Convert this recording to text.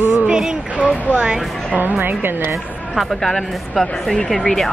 Spitting cobra. Oh my goodness. Papa got him this book so he could read it.